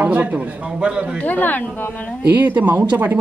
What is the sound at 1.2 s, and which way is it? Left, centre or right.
Speech, left.